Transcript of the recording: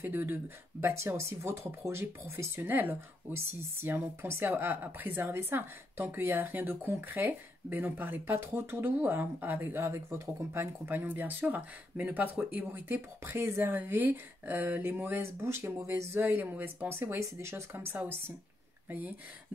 Fait de bâtir aussi votre projet professionnel aussi ici, hein. Donc pensez à préserver ça. Tant qu'il n'y a rien de concret, ben, n'en parlez pas trop autour de vous, hein, avec votre compagne, compagnon bien sûr, mais ne pas trop ébruiter pour préserver les mauvaises bouches, les mauvais yeux, les mauvaises pensées. Vous voyez, c'est des choses comme ça aussi. Voyez.